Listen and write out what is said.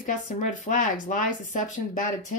Got some red flags, lies, deceptions, bad